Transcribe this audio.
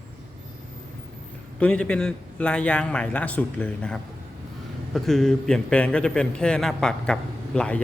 ตัวนี้จะเป็นลายยางใหม่ล่าสุดเลยนะครับ ก็คือเปลี่ยนแปลงก็จะเป็นแค่หน้าปัดกับลาย